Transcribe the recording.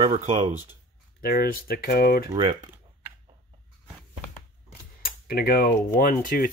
Forever closed. There's the code. Rip. Gonna go 1, 2,